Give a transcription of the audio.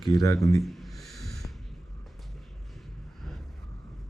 కిరాకుంది.